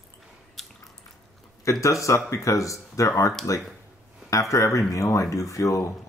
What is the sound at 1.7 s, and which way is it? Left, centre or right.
Speech, left.